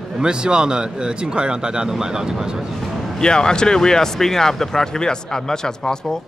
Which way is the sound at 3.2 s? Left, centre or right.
Centre.